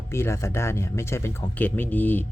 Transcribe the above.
Lazada เนี่ยไม่ใช่เป็นของเกรดไม่ดี